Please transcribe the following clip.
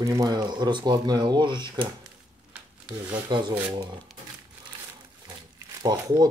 Понимаю, раскладная ложечка. Я заказывал поход.